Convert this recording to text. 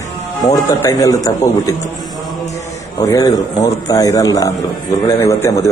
ಮುಹೂರ್ತ ಟೈಮಲ್ಲಿ ತಪ್ಪೋಗ್ಬಿಟ್ಟಿತ್ತು. ಅವ್ರು ಹೇಳಿದರು ಮುಹೂರ್ತ ಇರಲ್ಲ ಅಂದರು. ಗುರುಗಳೇನೋ ಇವತ್ತೇ ಮದುವೆ.